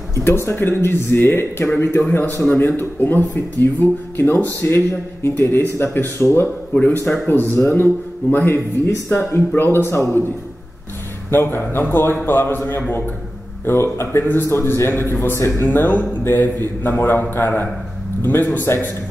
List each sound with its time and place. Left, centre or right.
0.1 s a man's voice: left
8.8 s a man's voice: left
11.2 s a man's voice: left